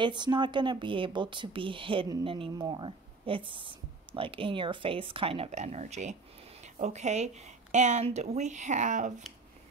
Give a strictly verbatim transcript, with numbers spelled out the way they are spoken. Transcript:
It's not gonna be able to be hidden anymore. It's like in your face kind of energy. Okay, and we have